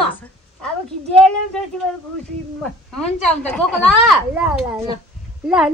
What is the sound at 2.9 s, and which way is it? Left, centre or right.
Speech, centre.